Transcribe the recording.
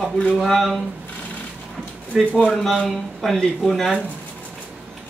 Kabuluhang reformang panlipunan.